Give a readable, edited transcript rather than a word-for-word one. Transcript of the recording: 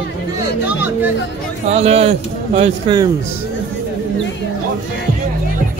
Ale ice creams.